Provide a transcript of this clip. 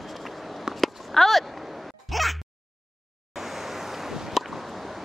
아웃!